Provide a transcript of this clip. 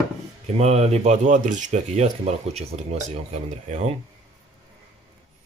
كيما les badoits درت زوج باكيات كيما راكم تشوفوا، دوك نواسيهم كامل نرحيهم.